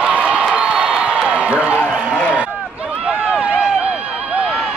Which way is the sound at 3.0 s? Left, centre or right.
Right.